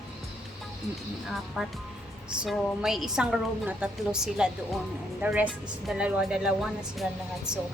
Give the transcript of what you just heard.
Apat. So, may isang room na tatlo sila doon. And the rest is dalawa-dalawa na sila lahat. So,